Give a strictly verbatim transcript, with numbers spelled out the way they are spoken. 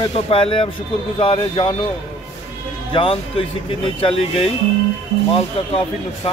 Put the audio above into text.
तो पहले हम शुक्रगुजार है, जानो जान किसी की नहीं चली गई, माल का काफ़ी नुकसान।